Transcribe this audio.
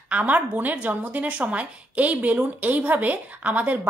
আমার বোনের জন্মদিনের সময় এই বেলুন এইভাবে আমাদের।